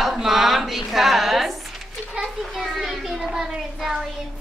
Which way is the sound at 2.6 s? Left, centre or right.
Centre.